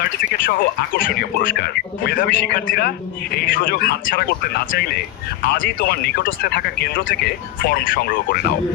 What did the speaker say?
Certificate সহ আকর্ষণীয় পুরস্কার। মেধাবী শিক্ষার্থীরা এই সুযোগ হাতছাড়া করতে না চাইলে আজই তোমার নিকটস্থে থাকা কেন্দ্র থেকে ফর্ম সংগ্রহ করে নাও।